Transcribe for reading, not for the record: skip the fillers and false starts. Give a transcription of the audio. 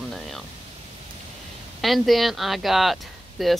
Now. And then I got this.